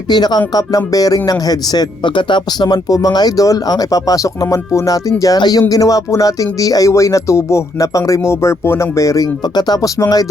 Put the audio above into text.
Pinakang cap ng bearing ng headset. Pagkatapos naman po mga idol, ang ipapasok naman po natin dyan ay yung ginawa po nating DIY na tubo na pang remover po ng bearing. Pagkatapos mga idol,